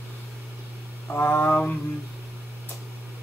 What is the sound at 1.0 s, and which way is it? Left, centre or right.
Speech, left.